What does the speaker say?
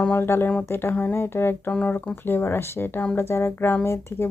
Normal ডালের মতো এটা হয় না, এটার একটা অন্যরকম ফ্লেভার আসে। এটা আমরা যারা গ্রামের থেকে।